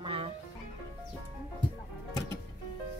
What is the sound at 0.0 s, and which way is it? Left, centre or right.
Music, right.